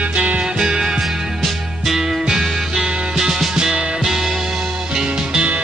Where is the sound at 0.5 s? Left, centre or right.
Centre.